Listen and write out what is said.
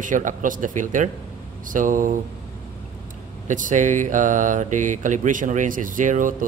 Across the filter. So let's say the calibration range is 0 to